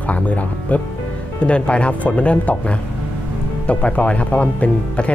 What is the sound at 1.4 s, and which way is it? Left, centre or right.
Speech, left.